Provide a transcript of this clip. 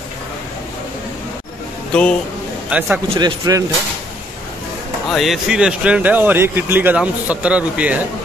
तो ऐसा कुछ रेस्टोरेंट है, हाँ एसी रेस्टोरेंट है और एक इडली का दाम 17 रुपये है।